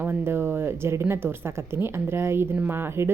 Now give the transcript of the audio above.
ಒಂದು ಜರಡಿನ ತೋರ್ಸಾಕತ್ತೀನಿ. ಅಂದ್ರೆ ಇದನ್ನ.